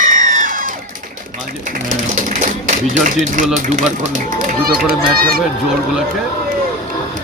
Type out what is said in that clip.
মাঝে বিজোড় দিনগুলো দুবার করে, দুটো করে ম্যাচ হবে, জোড়গুলোকে।